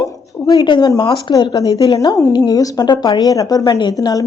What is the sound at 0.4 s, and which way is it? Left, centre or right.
A woman's voice, left.